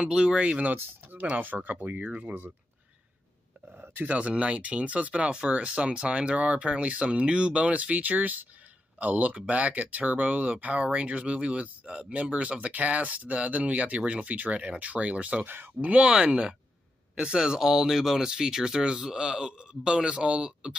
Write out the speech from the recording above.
Blu-ray, even though it's been out for a couple of years. What is it? 2019, so it's been out for some time. There are apparently some new bonus features. A look back at Turbo, the Power Rangers movie with members of the cast. Then we got the original featurette and a trailer. So one, it says all new bonus features. There's bonus all.